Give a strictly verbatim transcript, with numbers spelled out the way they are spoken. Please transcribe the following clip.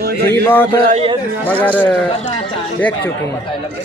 थी बहुत, मगर बिक चुके हैं।